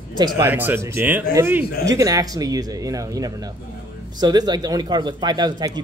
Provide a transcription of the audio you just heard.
Takes 5 monsters. Accidentally? You can actually use it. You know, you never know. So this is like the only card with 5,000 attack you